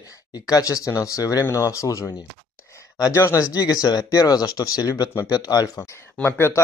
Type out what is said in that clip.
и качественном своевременном обслуживании. Надежность двигателя – первое, за что все любят мопед Альфа. Мопед.